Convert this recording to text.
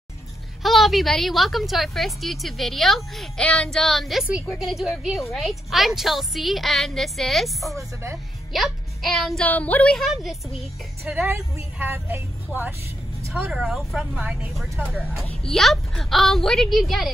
Hello everybody, welcome to our first YouTube video, and this week we're gonna do a review, right? Yes. I'm Chelsea and this is Elizabeth. Yep, and what do we have this week? Today we have a plush Totoro from My Neighbor Totoro. Yep, where did you get it?